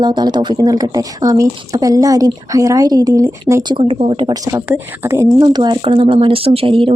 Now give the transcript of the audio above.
അള്ളാഹു തആല തൗഫീഖ് നൽകട്ടെ. ആമീൻ. അപ്പോൾ എല്ലാവരെയും ഹൈറായ രീതിയിൽ നയിച്ചു കൊണ്ടുപോകട്ടെ പടച്ച റബ്ബ്. അത് എന്നും ദ്വാരക്കണം. നമ്മളെ മനസ്സും ശരീരവും.